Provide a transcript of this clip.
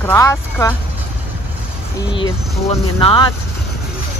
Краска, и ламинат.